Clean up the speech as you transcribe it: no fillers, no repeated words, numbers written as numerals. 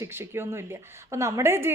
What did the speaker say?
ശിക്ഷിക്കുകയൊന്നുമില്ല. അപ്പം നമ്മുടെ